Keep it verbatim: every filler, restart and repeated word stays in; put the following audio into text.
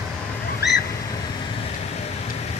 (no speech)